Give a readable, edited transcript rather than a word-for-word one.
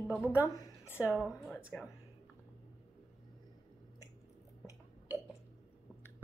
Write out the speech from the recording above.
Bubble gum. So let's go.